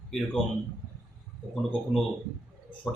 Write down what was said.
এরকম কখনো কখনো।